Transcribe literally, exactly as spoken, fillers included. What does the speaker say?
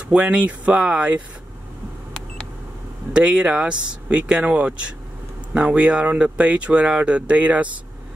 twenty-five datas we can watch. Now we are on the page where are the datas.